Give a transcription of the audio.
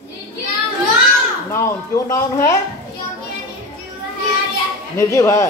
Noun. क्यों noun है? निर्जीव है।